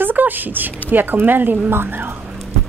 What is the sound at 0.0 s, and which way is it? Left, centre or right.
A woman's voice, right.